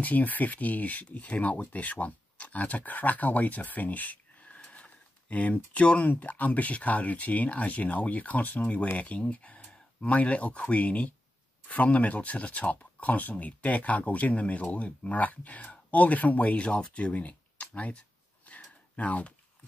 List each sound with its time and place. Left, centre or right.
0.0 s speech: left
4.6 s speech: left
18.5 s a sound: left
18.9 s speech: left